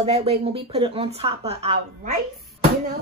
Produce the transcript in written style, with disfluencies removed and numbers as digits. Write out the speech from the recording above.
That way when we put it on top of our rice, you know,